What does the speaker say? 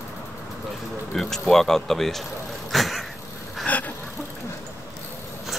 1,5/5.